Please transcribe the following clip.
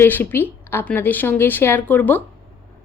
Recipe আপনাদের সঙ্গে share করব।